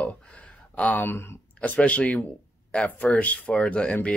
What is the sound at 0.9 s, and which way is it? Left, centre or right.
Speech, left.